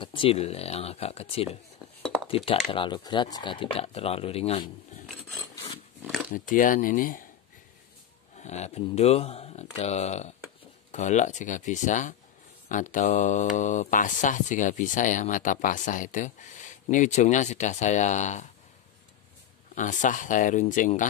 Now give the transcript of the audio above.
Kecil, yang agak kecil, tidak terlalu berat juga tidak terlalu ringan. Kemudian ini bendo atau golok juga bisa, atau pasah juga bisa ya, mata pasah itu. Ini ujungnya sudah saya asah, saya runcingkan.